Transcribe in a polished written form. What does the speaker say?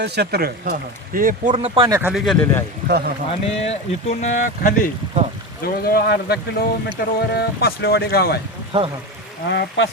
क्षेत्र हे पूर्ण पाण्याखाली गेलेले आहे आणि इथून खाली जवळजवळ अर्धा किलोमीटरवर पासलेवाडी गाव आहे.